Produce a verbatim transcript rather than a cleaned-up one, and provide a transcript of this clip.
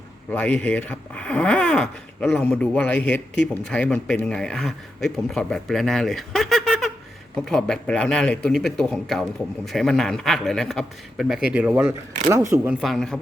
Light Head ครับอ่าแล้วเรามาดูว่า Light Head ที่ผมใช้มันเป็นยังไงอ่าเฮ้ยผมถอดแบตไปแล้วแน่เลย ผมถอดแบตไปแล้วแน่เลย ตัวนี้เป็นตัวของเก่าของผม ผมใช้มานานมากเลยนะครับ เป็น blackhead เดี๋ยวเราว่าเล่าสู่กันฟังนะครับ